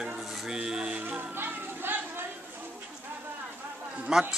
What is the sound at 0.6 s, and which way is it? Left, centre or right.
Speech, centre.